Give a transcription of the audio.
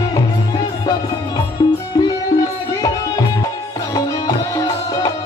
सखी पियला हीरोइन सैया।